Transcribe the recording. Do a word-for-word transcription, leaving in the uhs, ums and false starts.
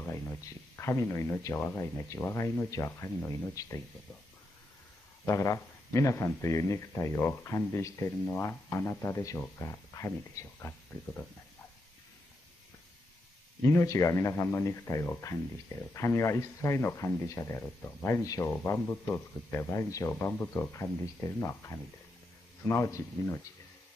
が命、神の命は我が命、我が命は神の命ということ。だから皆さんという肉体を管理しているのはあなたでしょうか、神でしょうかということになります。命が皆さんの肉体を管理している。神は一切の管理者であると。万象万物を作って万象万物を管理しているのは神です。すなわち命です。